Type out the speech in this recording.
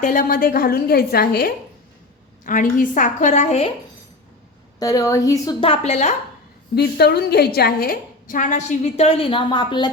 तेलामध्ये घालून घ्यायचं आहे. आणि ही साखर आहे तर ही सुद्धा आपल्याला वितळून घ्यायची आहे. छान अशी वितळली ना मग आपल्याला.